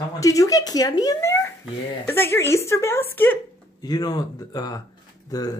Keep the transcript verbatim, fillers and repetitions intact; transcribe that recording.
Did you get candy in there? Yeah. Is that your Easter basket? You know, uh, the.